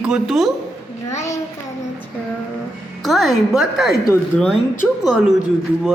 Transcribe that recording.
તું ડ્રોઈંગ કરું છું. કઈ બતાય તો, ડ્રોઈંગ શું કરું છું તું?